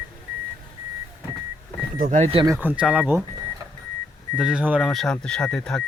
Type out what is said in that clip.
তো গাড়িটি আমি এখন চালাবো, ধৈর্য সহকারে আমার সাথে সাথে।